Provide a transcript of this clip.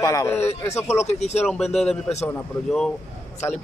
Palabras. Eso fue lo que quisieron vender de mi persona, pero yo salí.